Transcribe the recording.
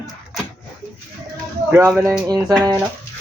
Grabe na yung insa na yun, no?